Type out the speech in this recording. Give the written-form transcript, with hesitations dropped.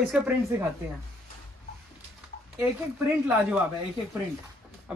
इसके प्रिंट दिखाते हैं, एक एक प्रिंट लाजवाब है, एक एक प्रिंट।